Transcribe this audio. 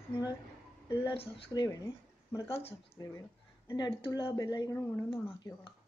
നിങ്ങൾ എല്ലാവരും സബ്സ്ക്രൈബ് ചെയ്യണേ, മറക്കാതെ സബ്സ്ക്രൈബ് ചെയ്യണം. അതിന്റെ അടുത്തുള്ള ബെല്ലൈക്കണും കൂടെ ഒന്ന് ഓണാക്കി വെക്കണം.